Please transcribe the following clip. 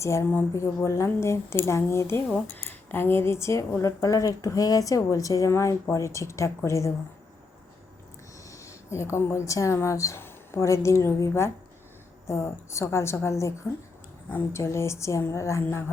আর মম্পিকে বললাম যে তুই টাঙিয়ে দে, ও টাঙিয়ে দিচ্ছে। ওলট পালট একটু হয়ে গেছে, ও বলছে যে মা আমি পরে ঠিকঠাক করে দেবো, এরকম বলছে। আমার পরের দিন রবিবার, তো সকাল সকাল দেখুন আমি চলে এসেছি আমরা রান্নাঘরে।